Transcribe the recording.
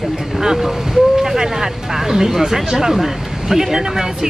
Oo. Tsaka lahat pa. Ano pa ba? Maganda naman yung